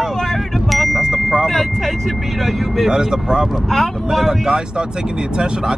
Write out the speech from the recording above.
Worried about That's the problem. The attention being on you, baby. That is the problem. The minute a guy starts taking the attention, I